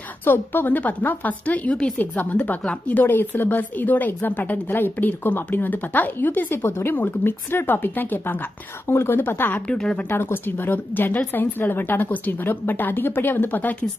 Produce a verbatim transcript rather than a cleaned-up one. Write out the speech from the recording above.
So இப்போ வந்து பார்த்தோம்னா first UPSC exam வந்து பார்க்கலாம். இதோட சிலபஸ், இதோட எக்ஸாம் பேட்டர்ன் இதெல்லாம் எப்படி இருக்கும் அப்படின்னு வந்து பார்த்தா யூபிஎஸ்சி பொறுத்தவரையும் உங்களுக்கு மிக்ஸ்டு டாபிக் தான் கேட்பாங்க. உங்களுக்கு வந்து பார்த்தா ஆப்டிடியூட் ரெலவெண்டான கொஸ்டின் வரும், ஜென்ரல் சயின்ஸ் ரெலவெண்டான கொஸ்டின் வரும். பட் அதிகப்படியாக வந்து பார்த்தா.